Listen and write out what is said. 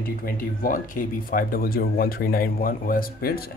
2021 KB5001391 OS builds.